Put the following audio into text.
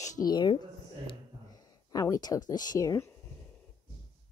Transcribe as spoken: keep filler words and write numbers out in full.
Year. How we took this year.